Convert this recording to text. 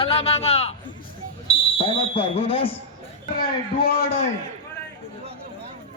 Time out for Venus. Do or die.